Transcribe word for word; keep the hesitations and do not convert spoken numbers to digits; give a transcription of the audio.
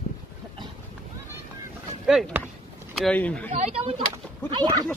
এই এই।